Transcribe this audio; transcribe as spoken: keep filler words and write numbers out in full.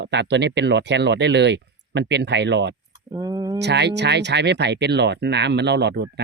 ตัดตัวนี้เป็นหลอดแทนหลอดได้เลย มันเป็นไผ่หลอด อืม ใช้ใช้ใช้ไม้ไผ่เป็นหลอดน้ำเหมือนเราหลอดดูด